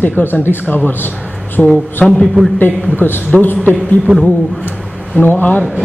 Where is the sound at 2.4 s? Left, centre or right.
Right.